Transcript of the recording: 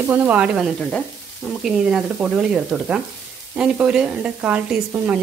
ഇപ്പോൾ ഒന്ന് വാടി വന്നിട്ടുണ്ട്. നമുക്കിനി ഇതിനകത്തോട്ട് പൊടികൾ ചേർത്ത് കൊടുക്കാം. ഞാനിപ്പോൾ ഒരു 1/4 ടീസ്പൂൺ.